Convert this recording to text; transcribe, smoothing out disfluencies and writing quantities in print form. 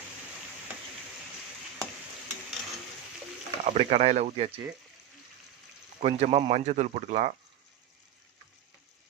அப்படி கடாயில் ஊற்றியாச்சு. கொஞ்சமாக மஞ்சள் தூள் போட்டுக்கலாம்.